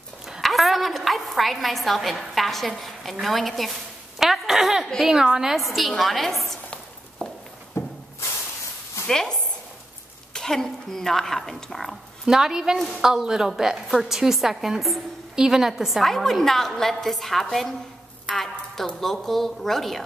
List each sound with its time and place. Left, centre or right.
0.4 s a woman's voice: centre
4.2 s a sound: centre
5.0 s a woman's voice: centre
5.6 s a woman's voice: centre
7.8 s a sound: left
9.0 s a woman's voice: centre
12.3 s a woman's voice: centre